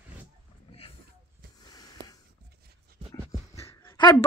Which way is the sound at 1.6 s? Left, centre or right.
Centre.